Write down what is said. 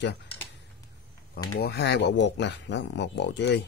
Chưa? Bạn mua hai bộ bột nè, đó, một bộ chữ Y.